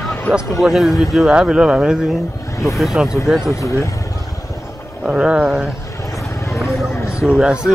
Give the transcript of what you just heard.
Just keep watching this video. I have a lot of amazing locations to get to today. Alright, so we are seeing.